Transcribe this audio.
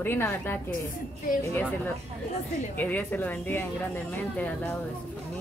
Sobrina, ¿verdad? Que Dios se lo bendiga en grandemente al lado de su familia.